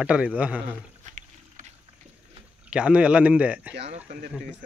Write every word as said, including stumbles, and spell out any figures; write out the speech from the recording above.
Water ಇದು. ಹಾಂ ಹಾಂ. ಕ್ಯಾನು ಎಲ್ಲ ನಿಮ್ಮದೇ? ಕ್ಯಾನು ತಂದಿರ್ತೀವಿ.